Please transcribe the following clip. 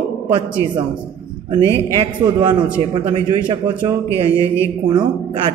25 અંશ અને એક્સ શોધવાનો છે, પણ તમે જોઈ શકો છો કે અહીંયા એક ખૂણો કાચો.